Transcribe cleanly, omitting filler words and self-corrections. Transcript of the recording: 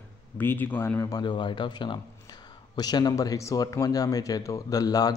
بي جيڪو آهي هن ۾ پنهنجو رائٽ آپشن آهي. ڪوئسچن نمبر 158 ۾ چئي ٿو the.